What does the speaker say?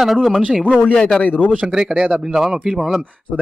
நடுவில் மனுஷன் இவ்வளோ ஒல்லி ஆயிட்டாரு, இது ரோபோ சங்கரே கிடையாது அப்படின்ற மாதிரி ஃபீல் பண்ணலாம். ஸோ.